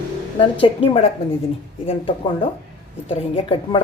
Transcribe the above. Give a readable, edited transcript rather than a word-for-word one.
ನಾನು ಚಟ್ನಿ ಮಾಡೋಕ್ಕೆ ಬಂದಿದ್ದೀನಿ. ಇದನ್ನು ತಕ್ಕೊಂಡು ಈ ಥರ ಹೀಗೆ ಕಟ್.